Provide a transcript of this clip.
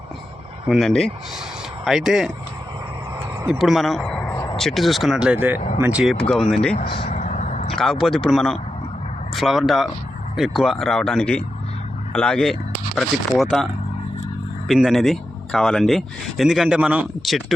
ఉందండి. అయితే ఇప్పుడు మనం చెట్టు చూసుకున్నట్లయితే మంచి ఏపుగా ఉందండి. కాకపోతే ఇప్పుడు మనం ఫ్లవర్ ఎక్కువ రావడానికి అలాగే ప్రతి పూత పిండి అనేది కావాలండి. ఎందుకంటే మనం చెట్టు.